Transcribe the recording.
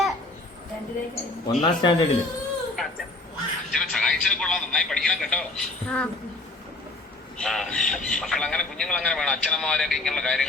ഒന്നാം സ്റ്റാൻഡേർഡിൽ. അച്ഛനെ സഹായിച്ചത് കൊള്ളാം, നന്നായി പഠിക്കണം കേട്ടോ. ആ. മക്കളങ്ങനെ, കുഞ്ഞുങ്ങളങ്ങനെ വേണം. അച്ഛനമ്മമാരെയൊക്കെ ഇങ്ങനെയുള്ള കാര്യങ്ങൾ.